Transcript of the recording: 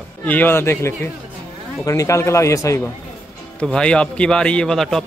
ये वाला देख ले, फिर ओकर निकाल के लाओ, ये सही बा। तो भाई अब की बार ये वाला टॉप।